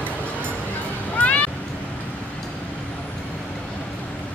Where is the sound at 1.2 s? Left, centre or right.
Left.